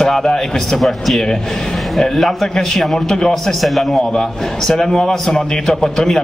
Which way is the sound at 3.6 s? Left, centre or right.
Centre.